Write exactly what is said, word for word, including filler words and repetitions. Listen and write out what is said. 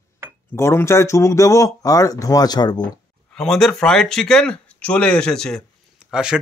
গরম চায়ে চুমুক দেবো আর ধোঁয়া ছাড়বো। আমাদের ফ্রাইড চিকেন চলে এসেছে, আর সেটা।